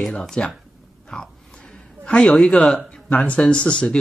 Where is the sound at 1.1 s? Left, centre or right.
Centre.